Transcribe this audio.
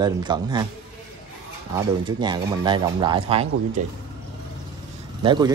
Lê Đình Cẩn ha. Ở đường trước nhà của mình đây rộng rãi thoáng cô chú anh chị. Nếu cô chú